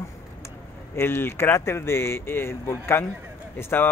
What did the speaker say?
El cráter del volcán estaba